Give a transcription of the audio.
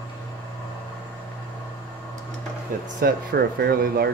It's set for a fairly large